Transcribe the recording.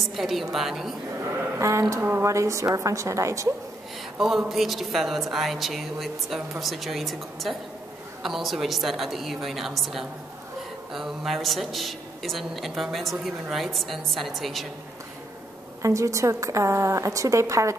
Pedi Obani. And what is your function at IHE? Oh, I'm a PhD fellow at IHE with Professor Joyeeta Gupta. I'm also registered at the UvA in Amsterdam. My research is on environmental human rights and sanitation. And you took a 2-day pilot